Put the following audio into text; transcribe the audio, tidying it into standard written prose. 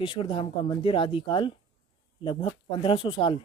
बागेश्वर धाम का मंदिर आदिकाल लगभग 1500 साल।